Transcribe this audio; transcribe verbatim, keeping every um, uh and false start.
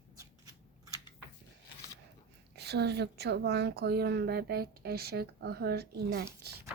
Sözlük: Çoban, koyun, bebek, eşek, ahır, inek.